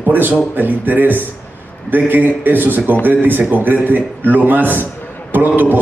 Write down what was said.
Por eso el interés de que eso se concrete y se concrete lo más pronto posible.